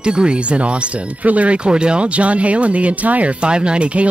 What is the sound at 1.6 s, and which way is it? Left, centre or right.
Speech, right.